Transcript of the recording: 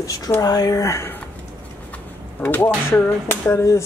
This dryer or washer, I think that is.